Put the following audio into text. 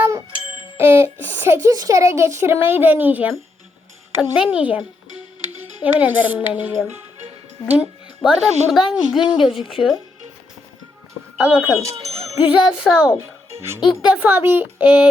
8 kere geçirmeyi deneyeceğim. Bak deneyeceğim. Yemin ederim deneyeceğim. Gün, bu arada buradan gün gözüküyor. Al bakalım. Güzel, sağ ol. İlk defa bir